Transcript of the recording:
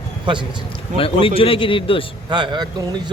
ফাঁসিয়েছে। মানে 19 জনেই কি নির্দোষ? হ্যাঁ, একদম 19।